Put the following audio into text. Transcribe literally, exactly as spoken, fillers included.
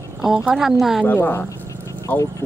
อ๋อเขาทำนานอยู่ แบบว่า เอา